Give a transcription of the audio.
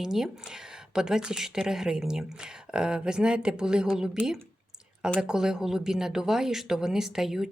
По 24 гривні. Ви знаєте, були голубі, але коли голубі надуваєш, то вони стають.